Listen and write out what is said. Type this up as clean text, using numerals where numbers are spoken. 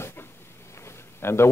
And the